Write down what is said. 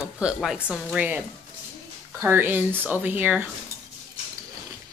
Put like some red curtains over here.